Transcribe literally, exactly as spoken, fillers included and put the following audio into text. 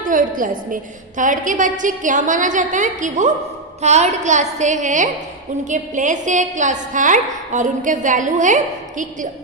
Third class में। Third के बच्चे क्या माना जाता है कि वो थर्ड क्लास से है, उनके प्लेस है क्लास थर्ड और उनके वैल्यू है कि।